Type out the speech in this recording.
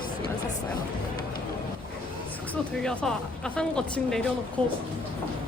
안 샀어요. 숙소 들려서 아까 산 거 짐 내려놓고.